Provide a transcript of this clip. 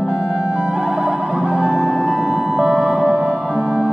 (no speech)